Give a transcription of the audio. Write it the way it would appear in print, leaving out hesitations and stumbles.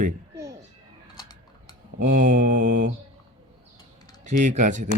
ও ঠিক আছে।